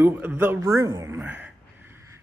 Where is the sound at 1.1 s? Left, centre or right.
Right.